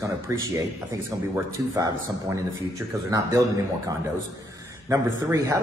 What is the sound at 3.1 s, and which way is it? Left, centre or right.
Speech, centre.